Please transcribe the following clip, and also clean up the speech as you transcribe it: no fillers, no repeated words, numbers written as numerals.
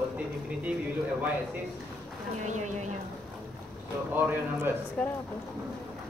Positive infinity, we look at y axis. Ya. So all real numbers. Sekarang apa?